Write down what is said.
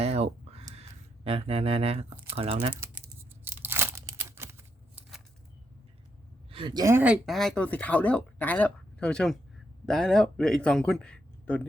ว นะนะนะนะขอร้องนะ เย้ได้ตัวสีขาวแล้วได้แล้วท่านผู้ชม ได้แล้วเหลืออีกสองคนตัว